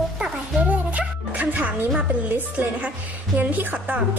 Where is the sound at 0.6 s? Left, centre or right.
Right.